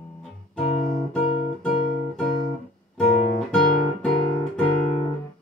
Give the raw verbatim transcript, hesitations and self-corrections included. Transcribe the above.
(no speech)